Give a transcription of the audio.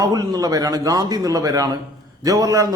രാഹുൽ എന്നുള്ള പേരാണ്, ഗാന്ധി എന്നുള്ള പേരാണ്, ജവഹർലാൽ.